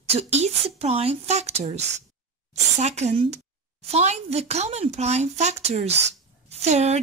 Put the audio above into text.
to its prime factors. Second, find the common prime factors. Third,